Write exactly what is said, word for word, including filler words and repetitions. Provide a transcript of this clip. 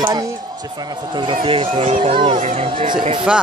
Se fa una fotografia che fa la paura, che non Sì, fa.